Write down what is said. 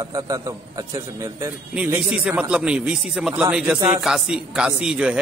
आता था तो अच्छे से मिलते। नहीं, वीसी से मतलब नहीं, वीसी से मतलब नहीं। जैसे काशी जो है।